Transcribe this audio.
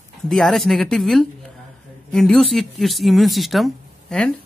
The Rh negative will induce its immune system and